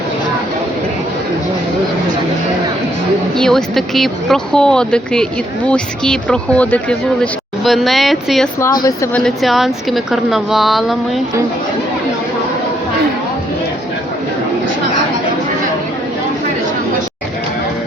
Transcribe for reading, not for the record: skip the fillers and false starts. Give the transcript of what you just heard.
І ось такі проходики, і вузькі проходики, вулички. Венеція славиться венеціанськими карнавалами.